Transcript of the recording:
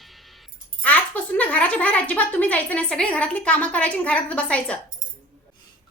आजपासून ना घराच्या बाहेर अजिबात तुम्ही जायचं नाही. सगळे घरातली कामं करायची आणि घरातच बसायचं.